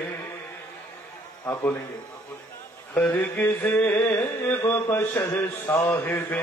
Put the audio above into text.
आप बोलेंगे हरगिज़ वो बशर साहिब।